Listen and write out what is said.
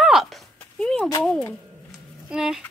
Stop! Leave me alone. Nah.